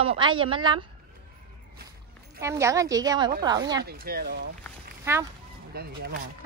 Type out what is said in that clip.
1A giùm anh Lâm. Em dẫn anh chị ra ngoài quốc lộ nha. Tiền xe được không? Không. Trả tiền xe luôn hả?